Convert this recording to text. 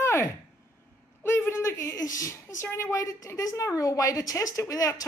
Leave it in the... Is there any way to... There's no real way to test it without